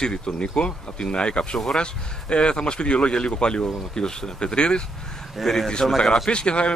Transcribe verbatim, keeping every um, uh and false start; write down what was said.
Τον Νίκο από την ΑΕΚ Καψόχωρας. Ε, θα μας πει δύο λόγια λίγο πάλι ο κύριος Πετρίδης ε, περί της μεταγραφής και θα